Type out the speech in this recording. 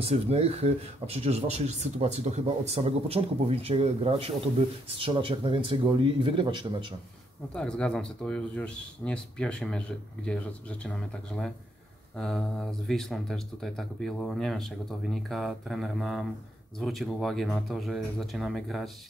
Ofensywnych, a przecież w waszej sytuacji to chyba od samego początku powinniście grać o to, by strzelać jak najwięcej goli i wygrywać te mecze. No tak, zgadzam się, to już nie jest pierwszy mecz, gdzie zaczynamy tak źle. Z Wisłą też tutaj tak było, nie wiem, z czego to wynika. Trener nam zwrócił uwagę na to, że zaczynamy grać.